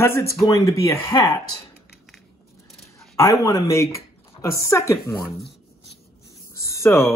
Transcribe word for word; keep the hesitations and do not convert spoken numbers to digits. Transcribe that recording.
Because it's going to be a hat, I want to make a second one. So